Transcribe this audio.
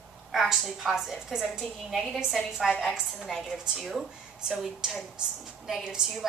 Are actually positive, because I'm thinking negative 75x to the negative 2, so we times negative 2 by